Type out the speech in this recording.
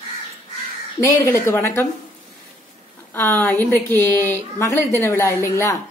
நேயர்களுக்கு வணக்கம். இன்றைக்கு மகளிர் தின விழா இல்லைங்களா?